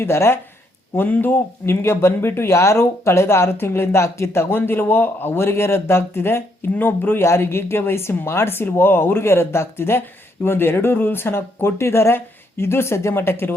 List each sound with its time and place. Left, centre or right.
0.0 s speech: left
0.9 s speech: left